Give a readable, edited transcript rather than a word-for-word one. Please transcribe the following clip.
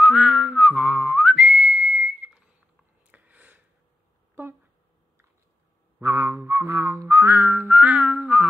ポン。